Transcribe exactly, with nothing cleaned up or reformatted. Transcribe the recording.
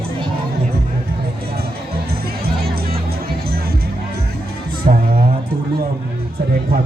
สาธุร่วมแสดงความ